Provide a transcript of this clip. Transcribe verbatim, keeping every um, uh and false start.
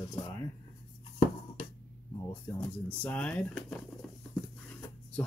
Are. All the films inside. So.